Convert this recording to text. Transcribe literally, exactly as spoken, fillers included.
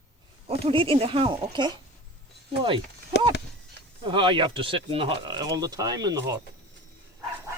Go to live in the house, okay? Why? Hot. Oh, you have to sit in the hot all the time in the hot.